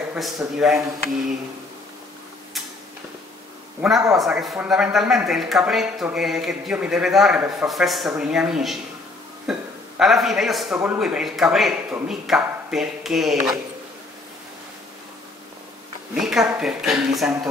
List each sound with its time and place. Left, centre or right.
0.1 s speech: centre
3.8 s speech: centre
16.2 s speech: centre